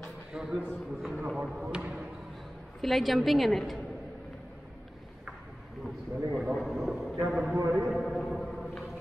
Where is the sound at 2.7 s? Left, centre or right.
Centre.